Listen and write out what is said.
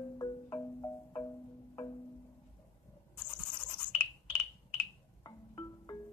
(no speech)